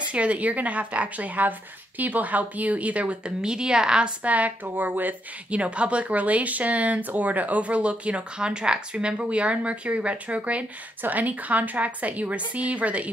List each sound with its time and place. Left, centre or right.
0.1 s speech: right
3.3 s a woman's voice: centre
4.2 s speech: right
5.5 s speech: right
11.0 s speech: right